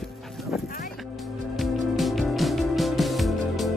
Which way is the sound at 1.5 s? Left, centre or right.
Centre.